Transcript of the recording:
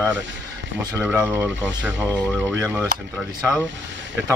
Hemos celebrado el Consejo de Gobierno descentralizado.